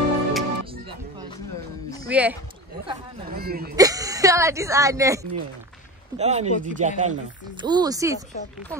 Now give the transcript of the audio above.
Where? I like this eye there. Yeah. That one is the jackal now. Ooh, see.